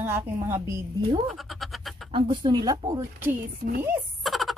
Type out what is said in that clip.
Ang aking mga video. Ang gusto nila, puro chismis.